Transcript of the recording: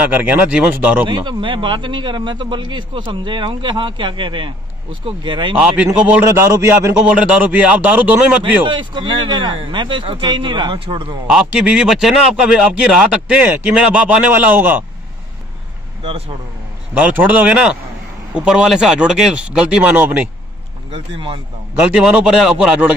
करके ना जीवन सुधारो अपना। नहीं तो मैं बात नहीं कर रहा, मैं तो बल्कि इसको समझा ही रहा हूँ कि हाँ क्या कह रहे हैं, उसको गहराई में। आप इनको बोल रहे दारू पिए, आप इनको बोल रहे दारू पिए, आप दारू दोनों ही मत पियो। मैं तो इसको भी नहीं कह रहा, मैं तो इसको कह ही नहीं रहा। मैं छोड़ दूंगा। आपकी बीवी बच्चे ना आपकी राह तकते हैं कि मेरा बाप आने वाला होगा। दारू छोड़ दूंगा। दारू छोड़ दोगे ना? ऊपर वाले से हाथ जोड़ के गलती मानो अपनी। गलती मानता हूँ। गलती मानो, ऊपर हाथ जोड़।